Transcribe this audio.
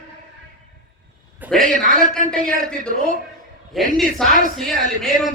ಬೆಳಿಗ್ಗೆ 4 ಗಂಟೆಗೆ ಹೇಳ್ತಿದ್ರು, ಎಣ್ಣೆ ಸಾರಿಸಿ ಅಲ್ಲಿ ಮೇಲೊಂದು.